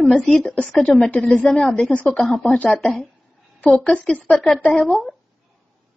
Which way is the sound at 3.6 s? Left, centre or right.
Left.